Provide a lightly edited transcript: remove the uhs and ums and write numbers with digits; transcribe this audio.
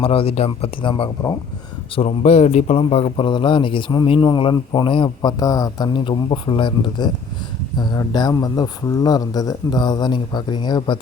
Amaravathi dam பற்றி தான் பார்க்க போகிறோம். ஸோ ரொம்ப டீப்பெல்லாம் பார்க்க போகிறதில்ல. அன்றைக்கி சும்மா மீன் வாங்கலான்னு போனேன். பார்த்தா தண்ணி ரொம்ப ஃபுல்லாக இருந்தது. டேம் வந்து ஃபுல்லாக இருந்தது. இந்த அதான் நீங்கள் பார்க்குறீங்க.